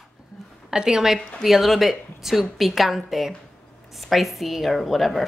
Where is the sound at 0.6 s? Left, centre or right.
Centre.